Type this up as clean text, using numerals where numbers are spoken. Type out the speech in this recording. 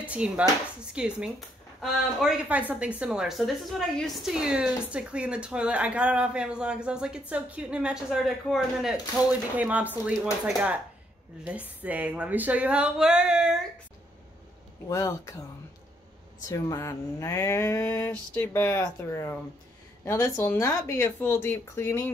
15 bucks, excuse me. Or you can find something similar. So this is what I used to use to clean the toilet. I got it off Amazon because I was like, it's so cute and it matches our decor. And then it totally became obsolete once I got this thing. Let me show you how it works. Welcome to my nasty bathroom. Now this will not be a full deep cleaning.